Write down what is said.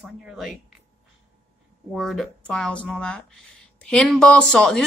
On your like Word files and all that. Pinball Salt. These